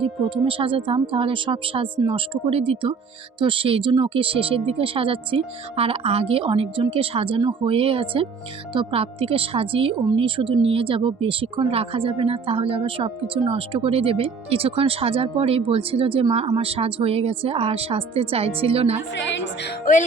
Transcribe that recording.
প্রথমে সাজাতাম তাহলে সব সাজ নষ্ট করে দিত, তো সেই জন্য ওকে শেষের দিকে সাজাচ্ছি। আর আগে অনেকজনকে সাজানো হয়ে গেছে, তো প্রাপ্তিকে সাজিয়ে অমনি শুধু নিয়ে যাব, বেশিক্ষণ রাখা যাবে না, তাহলে আবার সব কিছু নষ্ট করে দেবে। কিছুক্ষণ সাজার পরেই বলছিল যে মা আমার সাজ হয়ে গেছে, আর সাজতে চাইছিল না। ফ্রেন্ডস।